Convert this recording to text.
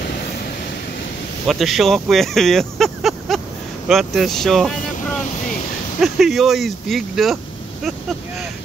What a shark we have here. What a shark. Yo, he's big though. Yeah.